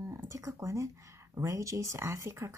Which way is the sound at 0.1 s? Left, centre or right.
Right.